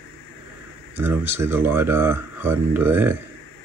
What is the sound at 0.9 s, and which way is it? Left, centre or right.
Speech, centre.